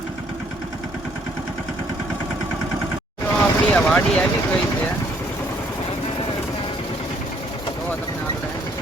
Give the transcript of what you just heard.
તો આપણી આ વાડી આવી ગઈ છે. તો તમને આપણે.